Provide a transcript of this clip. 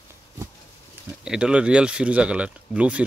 এটা হলো রিয়েল ফিরোজা colour, blue.